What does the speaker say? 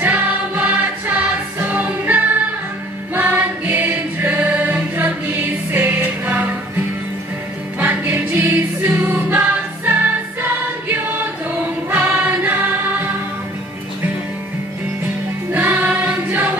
Jawa chasongna man·gen jringjrotni sekang. Man·gen Jisu baksa salgio dongpana. Nangjawa.